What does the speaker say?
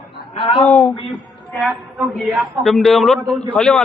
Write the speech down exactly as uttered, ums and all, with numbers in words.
โอ้ มีแก๊สต้องเขียว เดิมๆรถเขาเรียกว่า